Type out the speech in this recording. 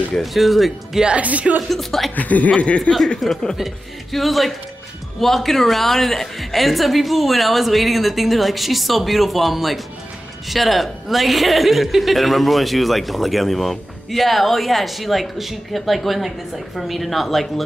Good. She was like, yeah, she was like, she was like walking around, and some people, when I was waiting in the thing, they're like, she's so beautiful. I'm like, shut up. Like, And I remember when she was like, don't look at me, mom. Yeah, oh yeah, she kept like going like this, like for me to not like look.